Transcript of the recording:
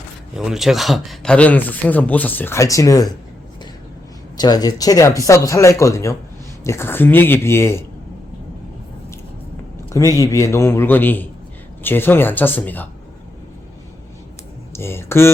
예, 오늘 제가 다른 생선 못 샀어요. 갈치는 제가 이제 최대한 비싸도 살라 했거든요. 근데 그 금액에 비해 너무 물건이 제 성에 안 찼습니다. 예, 그